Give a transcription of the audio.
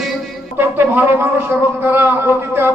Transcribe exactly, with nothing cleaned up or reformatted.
অত্যন্ত ভালো মানুষ এবং তারা অতীতে।